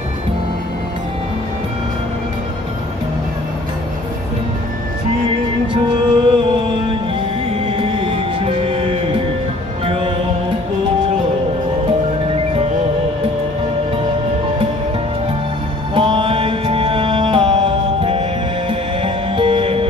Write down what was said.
青春一去永不重逢，海角天。